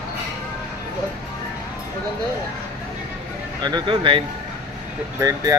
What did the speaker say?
Maganda yun. Ano to? 9, 20.